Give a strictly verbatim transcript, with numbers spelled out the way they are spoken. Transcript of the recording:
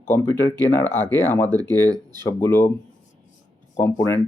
Computer কেনার আগে আমাদেরকে সবগুলো কম্পোনেন্ট।